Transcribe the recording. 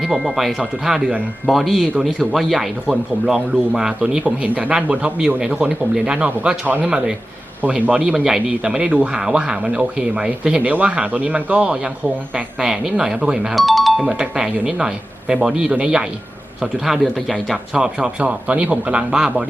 ที่ผมบอกไป 2.5 เดือน body ตัวนี้ถือว่าใหญ่ทุกคนผมลองดูมาตัวนี้ผมเห็นจากด้านบน top view เนี่ยทุกคนที่ผมเรียนด้านนอกผมก็ช้อนขึ้นมาเลย ผมเห็น body มันใหญ่ดีแต่ไม่ได้ดูหางว่าหางมันโอเคไหมจะเห็นได้ว่าหางตัวนี้มันก็ยังคงแตกๆนิดหน่อยครับทุกคนเห็นไหมครับเหมือนแตกๆอยู่นิดหน่อยแต่ body ตัวนี้ใหญ่ 2.5 เดือนแต่ใหญ่จัดชอบชอบชอบตอนนี้ผมกำลังบ้า body.